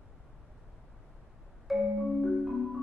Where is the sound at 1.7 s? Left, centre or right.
Centre.